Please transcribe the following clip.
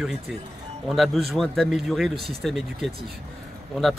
On a besoin d'améliorer le système éducatif. On a